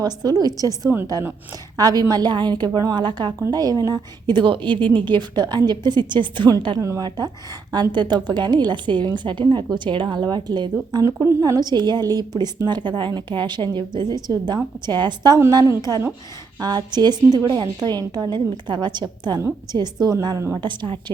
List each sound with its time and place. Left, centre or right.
0.0 s a woman's voice: right
3.5 s a woman's voice: right
6.7 s a woman's voice: right
7.7 s a woman's voice: right
11.0 s a woman's voice: right
11.3 s a woman's voice: right
15.8 s a woman's voice: right
20.6 s a woman's voice: right